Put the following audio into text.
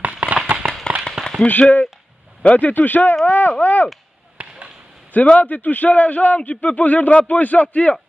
Touché. Ah, t'es touché. Oh, oh. C'est bon, t'es touché à la jambe, tu peux poser le drapeau et sortir.